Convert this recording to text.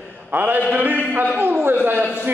And I believe, and always I have seen.